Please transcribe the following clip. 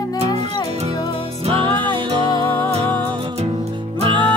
Dios, my Lord.